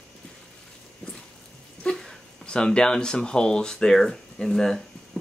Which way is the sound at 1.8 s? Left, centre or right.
Centre.